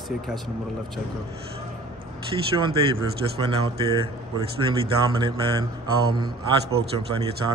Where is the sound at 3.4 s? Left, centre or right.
Right.